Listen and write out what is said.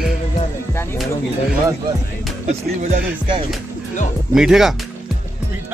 असली मजा तो इसका है। मीठे का।